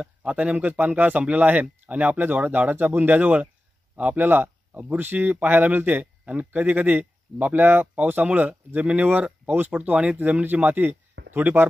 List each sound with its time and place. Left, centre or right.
0.0 s speech: right